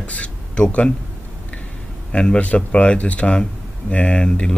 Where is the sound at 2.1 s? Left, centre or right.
Left.